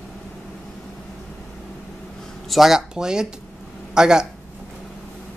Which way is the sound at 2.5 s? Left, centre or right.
Centre.